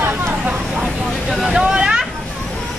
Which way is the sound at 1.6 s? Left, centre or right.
Centre.